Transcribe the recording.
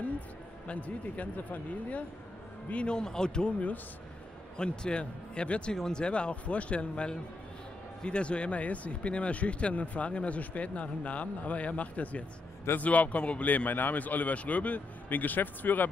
Man sieht die ganze Familie, Vinum Automius. Und er wird sich uns selber auch vorstellen, weil wie das so immer ist, ich bin immer schüchtern und frage immer so spät nach dem Namen, aber er macht das jetzt. Das ist überhaupt kein Problem. Mein Name ist Oliver Schröbel, bin Geschäftsführer.